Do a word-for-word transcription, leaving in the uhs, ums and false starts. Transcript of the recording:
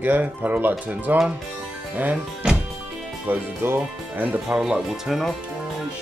Go, puddle light turns on, and close the door, and the puddle light will turn off. And